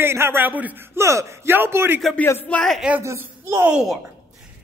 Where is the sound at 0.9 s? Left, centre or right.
Right.